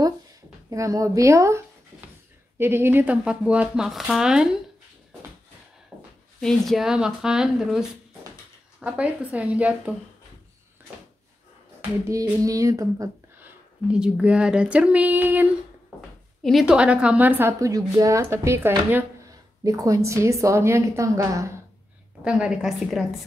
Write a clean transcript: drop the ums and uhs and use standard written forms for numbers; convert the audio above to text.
Dengan mobil. Jadi ini tempat buat makan, meja makan, terus apa itu sayang jatuh. Jadi ini tempat, ini juga ada cermin. Ini tuh ada kamar satu juga, tapi kayaknya dikunci soalnya kita nggak dikasih gratis.